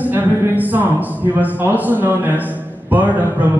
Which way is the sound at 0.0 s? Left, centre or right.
Right.